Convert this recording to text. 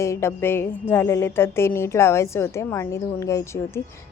डबे झालेले तर ते नीट लावायचे होते, मांडणी धुवून घ्यायची होती.